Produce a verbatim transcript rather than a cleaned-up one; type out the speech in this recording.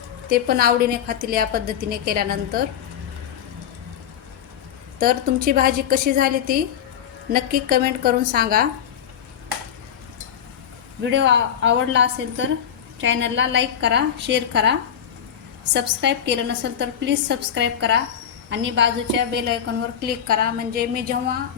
ते पण आवडीने खातील या पद्धतीने केल्यानंतर. तर तुमची भाजी कशी झाली ती नक्की कमेंट करून सांगा. व्हिडिओ आवडला असेल तर चॅनलला लाईक करा, शेअर करा. सबस्क्राईब केलं नसेल तर प्लीज सबस्क्राईब करा आणि बाजूच्या बेल आयकॉनवर क्लिक करा, म्हणजे मी जेव्हा.